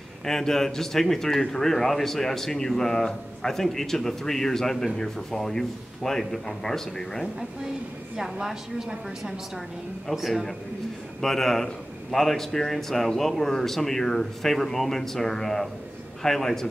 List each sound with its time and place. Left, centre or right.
0.2 s speech: centre
8.2 s a woman's voice: centre